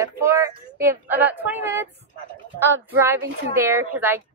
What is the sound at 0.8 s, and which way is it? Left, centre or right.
A woman's voice, centre.